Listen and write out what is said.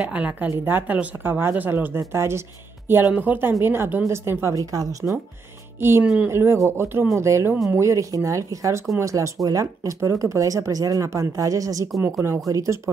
A la calidad, a los acabados, a los detalles y a lo mejor también a dónde estén fabricados, ¿no? Y luego otro modelo muy original, fijaros cómo es la suela, espero que podáis apreciar en la pantalla, es así como con agujeritos por